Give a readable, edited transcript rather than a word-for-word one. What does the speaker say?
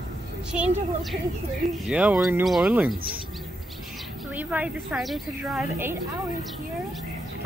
Change of location. Yeah, we're in New Orleans. Levi decided to drive 8 hours here.